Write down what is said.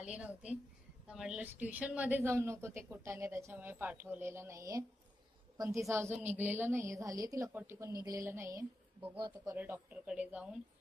आली नव्हती, तर म्हटलं ट्युशनमध्ये जाऊन नको ते कुटाने, त्याच्यामुळे पाठवलेलं नाहीये. पण तिचं अजून निघलेलं नाहीये, झाली आहे तिला पट्टी पण निघलेलं नाहीये. बघू आता परत डॉक्टरकडे जाऊन.